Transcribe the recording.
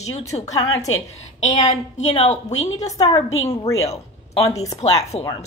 YouTube content. And, you know, we need to start being real on these platforms.